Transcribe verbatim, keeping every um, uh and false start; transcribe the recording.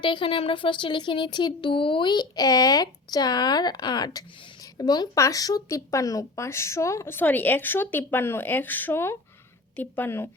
এখানে আমরা ফার্স্টে লিখে নিচ্ছি দুই এক চার আট এবং পাঁচশো তিপ্পান্ন, পাঁচশো সরি একশো তিপ্পান্ন, একশো তিপ্পান্ন।